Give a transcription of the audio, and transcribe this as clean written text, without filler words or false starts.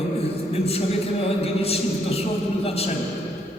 Był człowiekiem ewangelicznym w dosłownym znaczeniu.